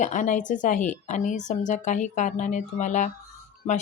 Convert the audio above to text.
आणायचंच आहे आणि समजा काही कारणाने तुम्हाला.